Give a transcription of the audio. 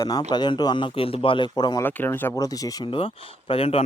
Present అన్నకు health బాగాలేకపోవడం వల్ల కిరాణా shop కూడా తీసేసిండు. ప్రజెంట్.